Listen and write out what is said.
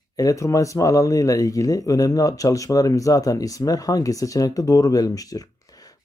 Elektromanyetizma alanıyla ilgili önemli çalışmalar imza atan isimler hangi seçenekte doğru verilmiştir?